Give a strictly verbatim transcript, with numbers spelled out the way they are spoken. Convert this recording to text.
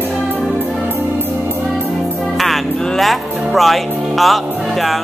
And left, right, up, down.